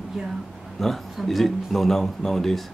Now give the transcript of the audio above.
Yeah. Huh? Is it? No, nowadays.